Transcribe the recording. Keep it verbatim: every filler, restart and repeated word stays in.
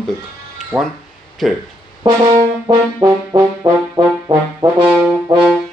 Book. One, two.